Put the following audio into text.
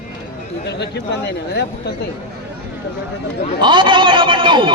ఇక్కడికి వచ్చి ఇబ్బంది అయినా అదే పుట్టవుతాయి. 6వ రౌండ్.